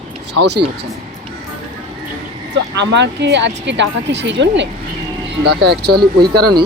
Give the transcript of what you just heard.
সাহসই হচ্ছে না। তো আমাকে আজকে ডাকা কি সেই জন্যে? ডাকা অ্যাকচুয়ালি ওই কারণেই।